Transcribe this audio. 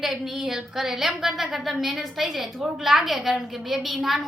ટાઈપની હેલ્પ કરે. એટલે એમ કરતાં કરતાં મેનેજ થઈ જાય. થોડુંક લાગે, કારણ કે બેબી નાનું.